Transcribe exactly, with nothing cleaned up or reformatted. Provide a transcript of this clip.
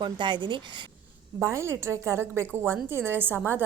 ಇದ್ದೀನಿ. ಬಾಯಲ್ಲಿಟ್ಟರೆ ಕರಗಬೇಕು, ಒಂದು ತಿಂದರೆ ಸಮಾಧಾನ.